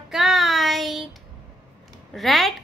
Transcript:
Kite. Red.